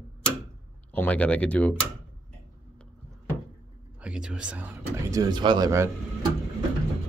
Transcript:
Oh my god, I could do a silent, I could do a Twilight Red.